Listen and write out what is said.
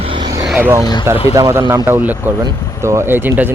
এবং তার পিতামাতার নামটা উল্লেখ করবেন। তো এই তিনটা জিনিস।